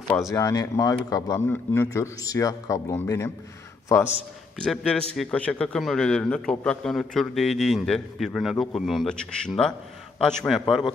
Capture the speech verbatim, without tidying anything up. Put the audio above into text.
Faz, yani mavi kablom nötr, siyah kablom benim faz. Biz hep deriz ki kaçak akım rölelerinde toprakla nötr değdiğinde, birbirine dokunduğunda çıkışında açma yapar.